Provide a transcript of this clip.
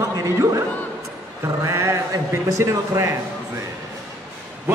Ini juga. Keren. Beat Machine emang keren.